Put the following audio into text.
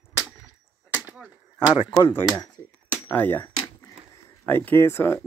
Ah, rescoldo, ya. Sí. Ah, ya. Hay que eso.